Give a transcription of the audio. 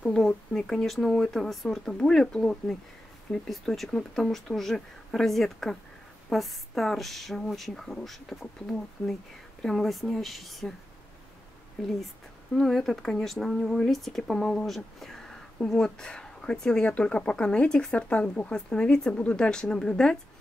Плотный. Конечно, у этого сорта более плотный лепесточек, но потому что уже розетка постарше. Очень хороший, такой плотный, прям лоснящийся лист. Ну, этот, конечно, у него и листики помоложе. Вот, хотела я только пока на этих сортах двух остановиться. Буду дальше наблюдать.